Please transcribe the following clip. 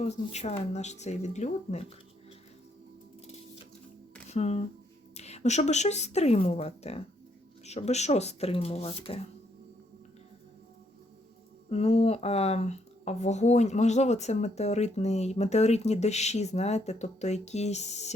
Означає наш цей відлюдник? Ну, щоб щось стримувати. Щоби що стримувати? Ну, а вогонь, можливо, це метеоритні дощі, знаєте, тобто якісь.